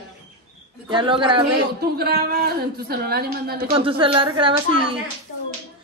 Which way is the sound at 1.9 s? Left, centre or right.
Right.